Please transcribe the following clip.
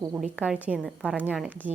കൂടിക്കാഴ്ചയെന്ന് പറഞ്ഞാണ് ജി.